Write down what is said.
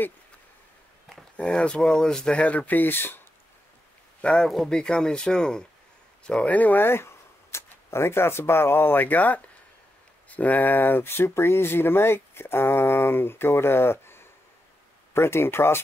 As well as the header piece. That will be coming soon. So anyway, I think that's about all I got. Super easy to make. Go to